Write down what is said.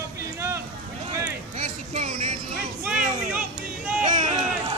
Opening up. Which way? Pass the cone, Angelo. Which way are we opening up, guys?